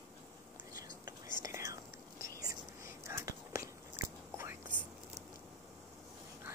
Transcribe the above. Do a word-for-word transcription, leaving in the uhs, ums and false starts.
Let's just twist it out. Jeez, it's hard to open corks.